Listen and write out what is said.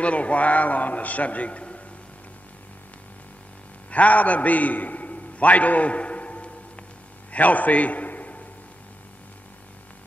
A little while on the subject, how to be vital, healthy,